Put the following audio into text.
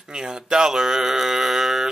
Yeah, dollars.